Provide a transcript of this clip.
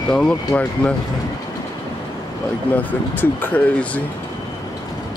Don't look like nothing. Like nothing too crazy.